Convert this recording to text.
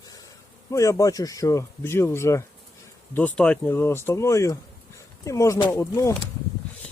Ну, я бачу, що бджіл вже достатньо за заставною, і можна одну.